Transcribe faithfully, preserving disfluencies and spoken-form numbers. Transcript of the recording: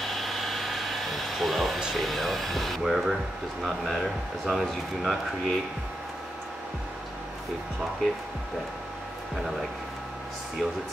And pull out and straighten it out. Wherever, does not matter, as long as you do not create a pocket that kind of like seals itself.